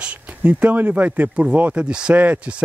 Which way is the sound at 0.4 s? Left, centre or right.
Right.